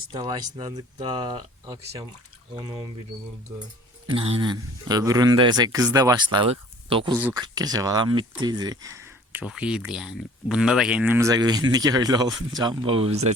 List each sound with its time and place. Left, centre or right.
0.1 s speech: centre
4.1 s speech: centre